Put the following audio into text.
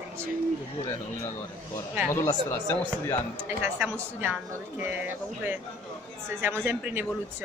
Io pure sono un allenatore ancora. Siamo sulla strada, stiamo studiando. Esatto, stiamo studiando perché comunque siamo sempre in evoluzione.